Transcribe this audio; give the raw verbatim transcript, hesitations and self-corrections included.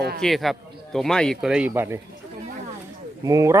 โอเคครับ ตัวมาอีกตัวใดอีกบัดนี่ มู